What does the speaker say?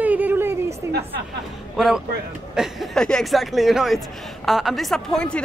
They do ladies things. Yeah, exactly. You know it. I'm disappointed.